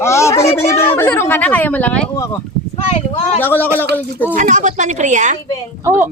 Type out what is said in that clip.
Ah, pingi, pingi, pingi. Malurong ka na, kaya mo lang ay. Ako. Smile, one. Ako dito. Ano abot pa ni Priya? Oh.